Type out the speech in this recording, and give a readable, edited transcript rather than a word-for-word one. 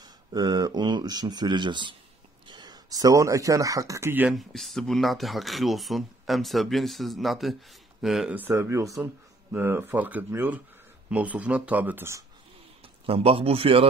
Onu şimdi söyleyeceğiz. Sevan ekâne hakikiyen, iste bu na'ti hakiki olsun, em sebebiyen, iste na'ti sebebi olsun, fark etmiyor. Mevsufuna tabidir. Yani bak bu fi.